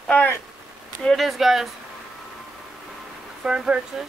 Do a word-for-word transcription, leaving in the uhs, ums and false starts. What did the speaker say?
Alright, here it is, guys. Confirm purchase.